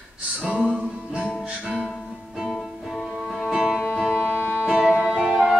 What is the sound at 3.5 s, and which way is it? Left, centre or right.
Music, centre.